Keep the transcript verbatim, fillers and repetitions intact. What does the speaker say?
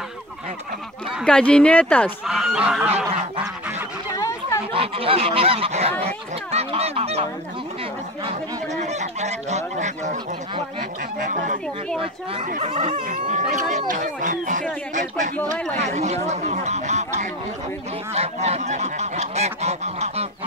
Gallinetas. Claro, claro. Popochas que son esas popochas que tienen el cuellito delgadito y la